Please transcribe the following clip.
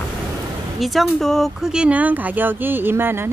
이 정도 크기는 가격이 2만원.